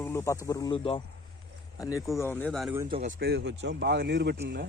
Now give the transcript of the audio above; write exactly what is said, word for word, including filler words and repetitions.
పురుగులు, పచ్చ పురుగులు, దో అన్నీ ఎక్కువగా ఉంది. దాని గురించి ఒక స్ప్రే చేసుకొచ్చాం. బాగా నీరు పెట్టింది.